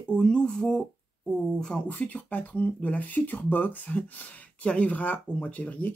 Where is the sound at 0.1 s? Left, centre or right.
Centre.